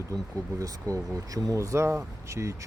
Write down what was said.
Думку обов'язково, чому за чи